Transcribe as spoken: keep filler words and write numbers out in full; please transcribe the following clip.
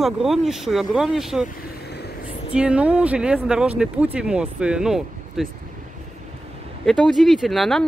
Огромнейшую, огромнейшую стену, железнодорожный путь и мост. Ну, то есть, это удивительно. Она